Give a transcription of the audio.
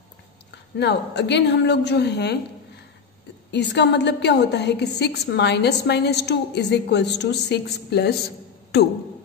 Now again हम लोग जो है, इसका मतलब क्या होता है कि 6 minus minus 2 is equals to 6 plus 2।